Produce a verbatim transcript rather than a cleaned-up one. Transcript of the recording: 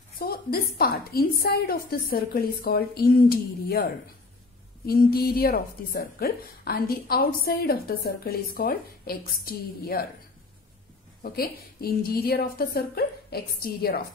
So this part inside of the circle is called interior. Interior of the circle, and the outside of the circle is called exterior. Okay, interior of the circle, exterior of.